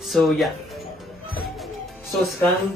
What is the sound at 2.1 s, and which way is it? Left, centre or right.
Speech, centre.